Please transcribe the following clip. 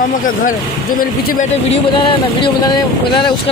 मामा का घर, जो मेरे पीछे बैठे वीडियो बना रहा है ना, वीडियो बना रहा है उसका।